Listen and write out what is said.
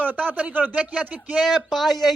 তাড়াতাড়ি করো, দেখি আজকে কে পায় এই।